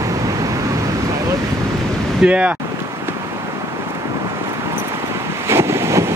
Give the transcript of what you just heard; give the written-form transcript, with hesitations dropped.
Tyler? Yeah.